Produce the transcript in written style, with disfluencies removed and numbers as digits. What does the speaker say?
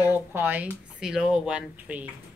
4.013.